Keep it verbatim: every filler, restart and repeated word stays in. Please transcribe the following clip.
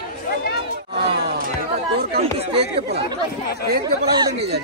ତୋର କାମ, ସ୍ଟେଜ କେ ପଲା, ସ୍ଟେଜ କେ ପଲା, ଗୋଟେ ନେଇ।